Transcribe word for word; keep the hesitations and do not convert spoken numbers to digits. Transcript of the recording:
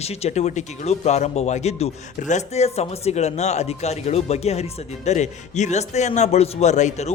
ಕೃಷಿ ಚಟುವಟಿಕೆಗಳು ಪ್ರಾರಂಭವಾಗಿದ್ದು, ರಸ್ತೆಯ ಸಮಸ್ಯೆಗಳನ್ನು ಅಧಿಕಾರಿಗಳು ಬಗೆಹರಿಸದಿದ್ದರೆ ಈ ರಸ್ತೆಯನ್ನ ಬಳಸುವ ರೈತರು.